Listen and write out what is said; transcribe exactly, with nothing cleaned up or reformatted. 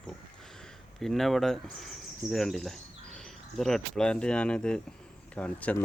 പോകും. പിന്നെ ഇവിടെ ഇത് കണ്ടില്ലേ, ഇത് റെഡ് പ്ലാന്റ്. ഞാനിത് കാണിച്ചു.